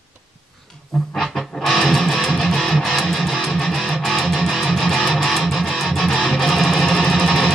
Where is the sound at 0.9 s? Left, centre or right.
Centre.